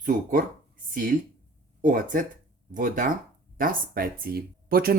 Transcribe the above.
Цукор, сіль, оцет, вода та спеції. Починаємо.